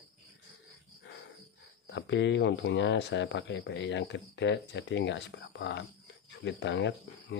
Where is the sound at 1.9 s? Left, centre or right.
Left.